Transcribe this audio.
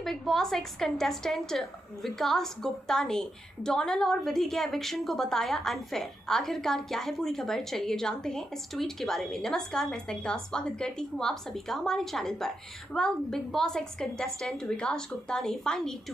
Bigg Boss ex contestant Vikas Gupta ने Donald और विधि के एविक्शन को बताया अनफेयर। आखिरकार क्या है पूरी खबर, चलिए जानते हैं इस ट्वीट के बारे में। नमस्कार, मैं स्निग्धा, स्वागत करती हूं आप सभी का हमारे चैनल पर। Well, Bigg Boss ex contestant Vikas Gupta ने फाइनली